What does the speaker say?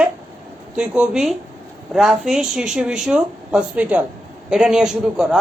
তুই কবি রাফি শিশু বিশু হসপিটাল, এটা নিয়ে শুরু কর।